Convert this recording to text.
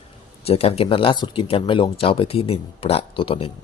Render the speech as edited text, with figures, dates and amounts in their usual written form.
เจอกันเกมนัดล่าสุดกินกันไม่ลงเจ้าไปที่1-1